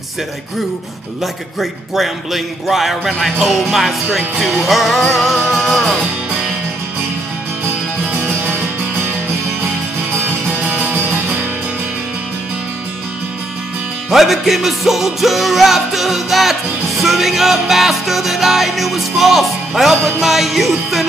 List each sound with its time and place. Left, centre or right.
1.2 s music: centre
7.6 s music: right
10.1 s music: right
14.1 s music: centre